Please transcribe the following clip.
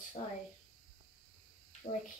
Side. Like.